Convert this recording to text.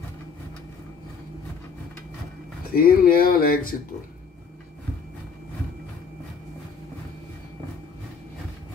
Sin miedo al éxito.